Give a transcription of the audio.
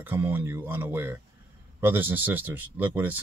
Come on you unaware. Brothers and sisters, look what it